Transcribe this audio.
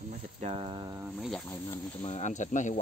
Mới xịt mấy giặc này mà anh xịt mới hiệu quả.